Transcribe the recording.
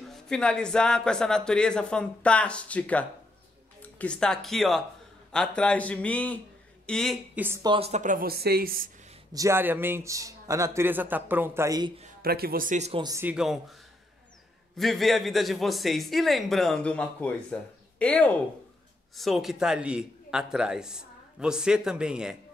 Finalizar com essa natureza fantástica que está aqui, ó, atrás de mim e exposta para vocês diariamente. A natureza está pronta aí para que vocês consigam viver a vida de vocês. E lembrando uma coisa, eu sou o que está ali atrás, você também é.